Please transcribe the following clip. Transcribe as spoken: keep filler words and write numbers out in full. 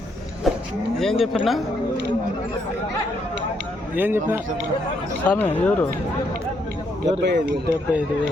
ఏం చెప్పినా ఏం చెప్పినా స్వామి? ఎవరు? డెబ్బై ఐదు. డెబ్బై ఐదు.